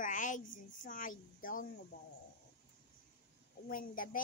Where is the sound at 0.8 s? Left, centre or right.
Left.